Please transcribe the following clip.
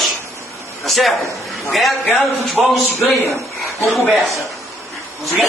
Tá certo? Ganhar no futebol não se ganha com conversa. Não se ganha.